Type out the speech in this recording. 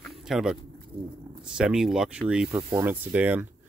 Kind of a semi-luxury performance sedan.